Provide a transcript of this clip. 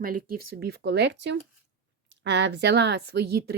Малюків собі в колекцію. Взяла свої три.